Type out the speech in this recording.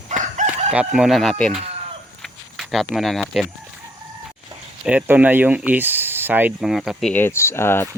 Cut muna natin. Cut muna natin. Ito na yung east side, mga ka-TH, at